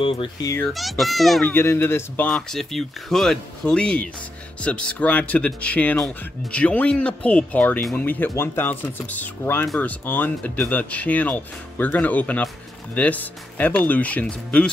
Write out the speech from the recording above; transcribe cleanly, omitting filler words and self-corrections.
Over here. Before we get into this box, if you could, please subscribe to the channel, join the pool party. When we hit 1,000 subscribers on the channel, we're going to open up this Evolutions